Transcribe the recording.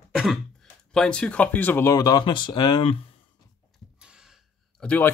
Playing 2 copies of Allure of Darkness. I do like